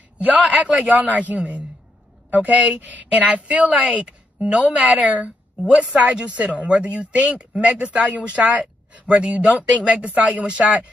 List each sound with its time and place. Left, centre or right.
0.2 s a woman's voice: right
3.9 s a sound: right
4.6 s a woman's voice: right
8.4 s speech: right
9.0 s a woman's voice: right